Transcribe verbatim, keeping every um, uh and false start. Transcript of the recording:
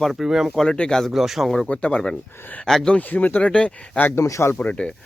Premium quality গাছগুলো সংগ্রহ করতে পারবেন একদম সীমিত রেটে, একদম স্বল্প রেটে।